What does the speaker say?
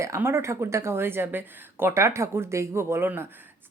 আমারও ঠাকুর দেখা হয়ে যাবে। কটা ঠাকুর দেখবো বলো না।